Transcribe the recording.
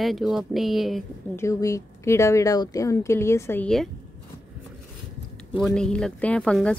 जो अपने ये जो भी कीड़ा वीड़ा होते हैं उनके लिए सही है, वो नहीं लगते हैं, फंगस।